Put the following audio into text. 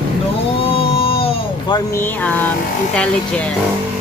No! For me, intelligent.